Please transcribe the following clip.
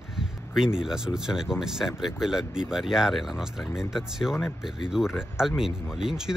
Quindi la soluzione, come sempre, è quella di variare la nostra alimentazione per ridurre al minimo l'incidenza.